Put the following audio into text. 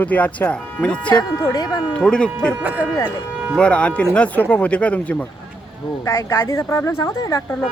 होती, अच्छा, म्हणजे चेक दुखते अजून थोडे, पण थोडी दुखते. भरपूर कमी झाले. बरं, आणि ती नस चोकअप होती का तुमची मग? हो. काय गादीचा प्रॉब्लेम सांगतो डॉक्टर लोक.